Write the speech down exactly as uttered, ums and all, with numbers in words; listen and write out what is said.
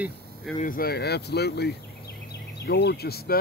It is a absolutely gorgeous day.